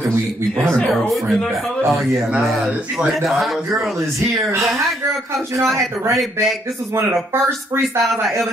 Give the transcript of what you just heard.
And we brought an old friend back. Oh, yeah, man. This is like the hot girl is here. The hot girl coach, you know, I had to run it back. This was one of the first freestyles I ever